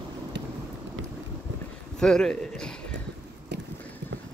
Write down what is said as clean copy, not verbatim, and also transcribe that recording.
För.